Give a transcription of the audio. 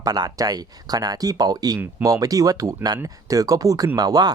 ประหลาดใจ ขณะที่เป่าอิงมองไปที่วัตถุนั้น เธอก็พูดขึ้นมาว่า